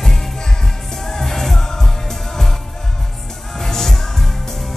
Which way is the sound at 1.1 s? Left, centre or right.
Centre.